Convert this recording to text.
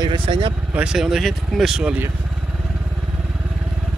Aí vai sair onde a gente começou ali, ó.